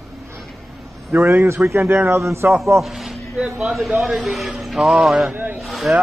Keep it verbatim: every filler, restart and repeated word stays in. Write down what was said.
Do anything this weekend, Darren, other than softball? Yeah, father-daughter game. Oh, yeah. Yeah.